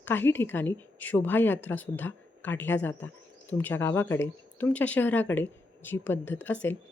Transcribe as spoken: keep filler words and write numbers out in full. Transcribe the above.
काही ठिकाणी शोभायात्रासुद्धा काढल्या जातात. तुमच्या गावाकडे, तुमच्या शहराकडे जी पद्धत असेल.